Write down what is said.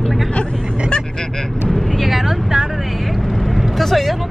Llegaron tarde, ¿eh? Tus oídos no.